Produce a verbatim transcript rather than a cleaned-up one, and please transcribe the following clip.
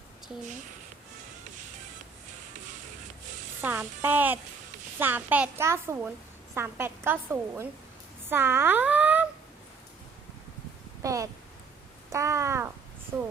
ทีนะ สามแปดสามแปดเก้าศูนย์สามแปดเก้าศูนย์สาม แปด เก้าศู